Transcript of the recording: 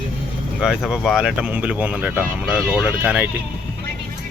Guys, അപ്പോൾ ബാലേട്ടൻ മുമ്പിൽ പോകുന്നുണ്ട് കേട്ടോ, നമ്മുടെ ലോഡ് എടുക്കാനായിട്ട്.